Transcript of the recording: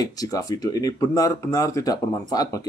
Jika video ini benar-benar tidak bermanfaat bagi